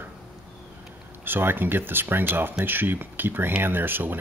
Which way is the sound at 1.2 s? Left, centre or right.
Right.